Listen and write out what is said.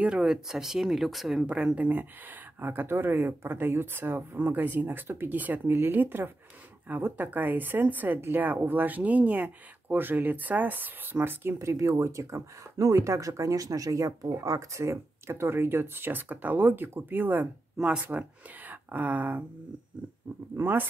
Со всеми люксовыми брендами, которые продаются в магазинах. 150 миллилитров. Вот такая эссенция для увлажнения кожи лица с морским пребиотиком. Ну и также, конечно же, я по акции, которая идет сейчас в каталоге, купила масло. Масло.